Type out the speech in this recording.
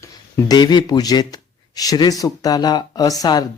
देवी पूजेत श्रीसुक्ताला असार.